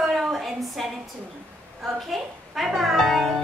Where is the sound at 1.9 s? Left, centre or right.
Centre.